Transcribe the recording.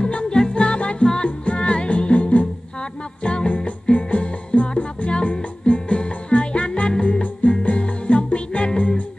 ខ្ញុំយល់ស្របឲ្យថតហើយ ថតមកចុង ថតមកចុងហើយអាណិត សុំពិនិត្យ។